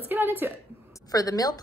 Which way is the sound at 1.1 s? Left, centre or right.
Left.